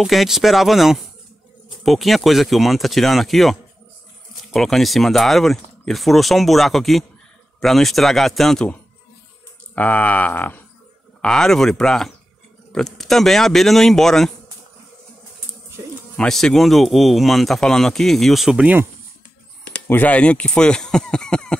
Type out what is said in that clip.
O que a gente esperava não. Pouquinha coisa aqui, o mano tá tirando aqui, ó. Colocando em cima da árvore. Ele furou só um buraco aqui pra não estragar tanto a árvore, pra também a abelha não ir embora, né? Mas segundo o mano tá falando aqui, e o sobrinho, o Jairinho, que foi...